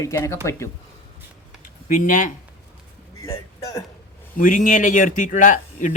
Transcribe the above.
കഴിക്കാനൊക്കെ പറ്റും. പിന്നെ മുരിങ്ങയില ചേർത്തിട്ടുള്ള.